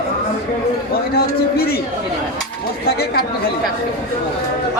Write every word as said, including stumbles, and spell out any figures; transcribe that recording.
ও, এটা হচ্ছে পিড়ি, বস্তাকে কাটবে খালি। কাটবে।